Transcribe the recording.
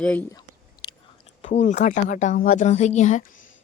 જોઈ લ્યો, ફૂલ ઘાટા ઘાટા વાદળા થઈ ગયા હે.